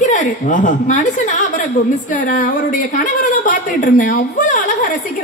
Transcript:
மனுஷனா அவரை மிஸ்டர் அவருடைய கணவரை தான் பார்த்துக்கிட்டு இருந்தேன். அவ்வளவு அழகா ரசிக்கிறாரு.